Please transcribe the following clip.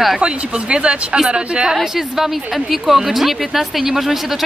Pochodzić i pozwiedzać, a na razie spotykamy się z wami w Empiku o godzinie 15. Nie możemy się doczekać.